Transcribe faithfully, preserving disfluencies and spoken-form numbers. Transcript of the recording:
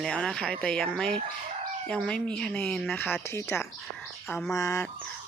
แล้วนะคะ แต่ยังไม่ ยังไม่มีคะแนนนะคะที่จะ เอามา